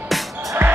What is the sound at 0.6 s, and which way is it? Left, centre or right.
Music, right.